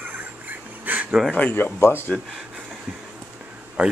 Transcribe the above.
Don't act like you got busted. Are you?